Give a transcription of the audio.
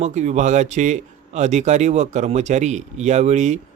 विभागाचे अधिकारी व कर्मचारी यावेळी.